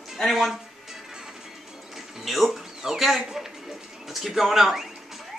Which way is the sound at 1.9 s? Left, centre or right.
Centre.